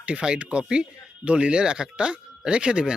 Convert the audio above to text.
Certified copy দলিলের এক একটা রেখে দেবেন।